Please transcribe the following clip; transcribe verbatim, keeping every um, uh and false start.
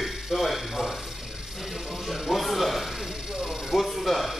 Вставайте, два. Вот сюда. Вот сюда.